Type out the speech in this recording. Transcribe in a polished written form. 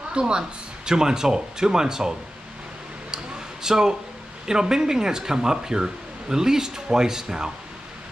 2 months. 2 months old. 2 months old. So, you know, Bingbing has come up here at least twice now.